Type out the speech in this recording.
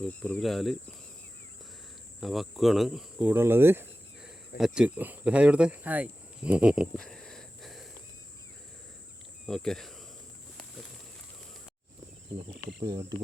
Super ബ്രാല്. ആ വക്കുവാണ് കൂടെ ഉള്ളത്. അച്ചു, ഹായ് ഇവിടുത്തെ. ഹായ്. ഓക്കെ.